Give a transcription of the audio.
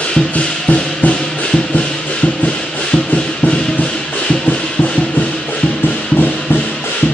(no speech)